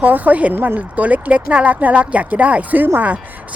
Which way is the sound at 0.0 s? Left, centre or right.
Right.